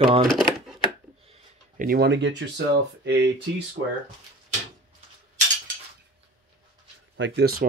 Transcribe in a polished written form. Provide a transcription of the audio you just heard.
On, and you want to get yourself a T-square like this one.